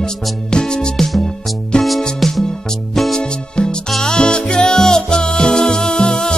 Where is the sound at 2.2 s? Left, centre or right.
Centre.